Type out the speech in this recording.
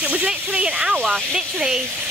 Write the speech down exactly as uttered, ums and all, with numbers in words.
It was literally an hour, literally.